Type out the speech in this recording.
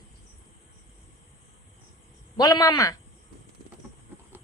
বলো মামা।